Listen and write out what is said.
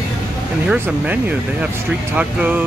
And here's a menu. They have street tacos.